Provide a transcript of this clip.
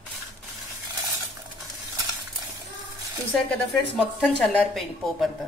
చూసారు కదా ఫ్రెండ్స్, మొత్తం చల్లారిపోయింది పోపు అంతా.